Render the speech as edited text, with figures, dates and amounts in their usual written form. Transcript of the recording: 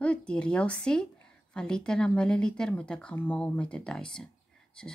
Goed, die reël sê van liter na milliliter moet ek gaan maal met 1000. So